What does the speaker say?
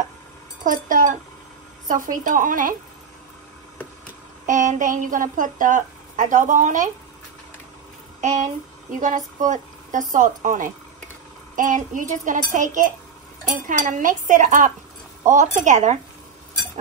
Put the sofrito on it, and then you're gonna put the adobo on it, and you're gonna put the salt on it, and you're just gonna take it and kind of mix it up all together.